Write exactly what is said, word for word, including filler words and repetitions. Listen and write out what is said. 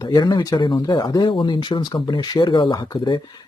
ಎರಡನೇ ವಿಚಾರ ಏನು ಅಂದ್ರೆ, ಅದೇ ಒಂದು ಇನ್ಶೂರೆನ್ಸ್ ಕಂಪನಿಯ ಶೇರ್ಗಳೆಲ್ಲ ಹಾಕಿದ್ರೆ.